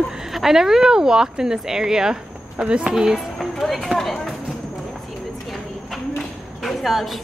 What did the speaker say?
I never even walked in this area of the seas. Oh, they do have it. See if it's candy. Can you tell?